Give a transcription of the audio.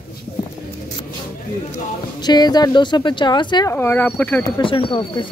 6250 है और आपको 30% ऑफ के।